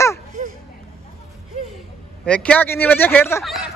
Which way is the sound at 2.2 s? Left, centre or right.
Centre.